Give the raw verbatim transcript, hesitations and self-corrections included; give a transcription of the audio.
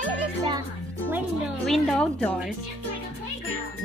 Window. Window doors.